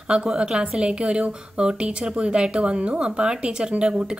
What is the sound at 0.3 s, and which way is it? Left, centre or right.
A woman's voice, centre.